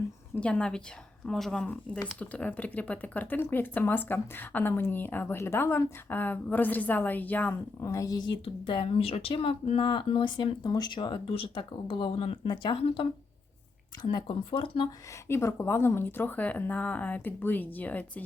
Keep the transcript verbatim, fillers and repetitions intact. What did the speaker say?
Я навіть можу вам десь тут прикріпити картинку, як ця маска на мені виглядала. Розрізала я її тут, де між очима на носі, тому що дуже так було воно натягнуто, некомфортно, і бракувало мені трохи на підборідді.